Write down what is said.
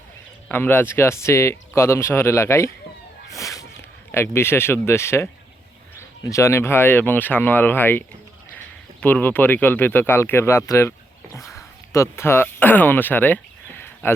আমরা আজকে আসছি কদম শহর এলাকায় এক বিশেষ উদ্দেশ্যে। জনি ভাই এবং সানোয়ার ভাই পূর্ব পরিকল্পিত কালকের রাত্রের তথ্য অনুসারে।